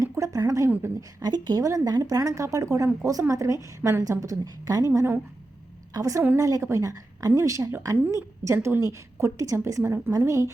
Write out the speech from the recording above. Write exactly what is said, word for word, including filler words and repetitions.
కూడా ప్రాణభయం ఉంటుంది. అది కేవలం దాని ప్రాణం కాపాడుకోవడం కోసం మాత్రమే మనల్ని చంపుతుంది. కానీ మనం అవసరం ఉన్నా లేకపోయినా అన్ని విషయాల్లో అన్ని జంతువుల్ని కొట్టి చంపేసి మనం మనమే.